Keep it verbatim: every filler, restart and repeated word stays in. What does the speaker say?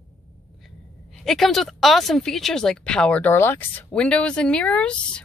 It comes with awesome features like power door locks, windows and mirrors,